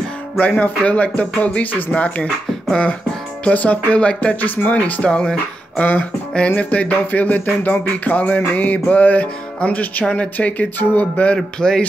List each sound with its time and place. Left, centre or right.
0.4 s speech: left
3.4 s speech: left
4.4 s music: left
4.7 s speech: left
5.1 s speech: centre
6.3 s music: left
11.3 s speech: centre